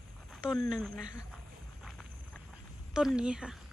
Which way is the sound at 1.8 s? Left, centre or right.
Centre.